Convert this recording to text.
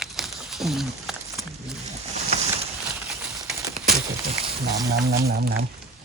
น้ำน้ำน้ำน้ำน้ำ